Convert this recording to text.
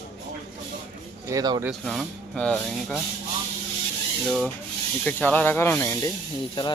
ఏదో ఒకటి తీసుకున్నాను. ఇంకా ఇక్కడ చాలా రకాలు ఉన్నాయండి. ఈ చాలా.